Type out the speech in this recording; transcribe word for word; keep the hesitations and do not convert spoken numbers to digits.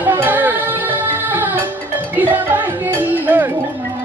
Baba.